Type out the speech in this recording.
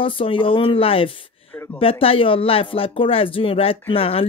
On your own life. Better your life like Korra is doing right now and.